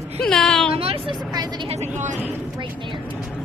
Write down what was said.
No. I'm honestly surprised that he hasn't gone right there.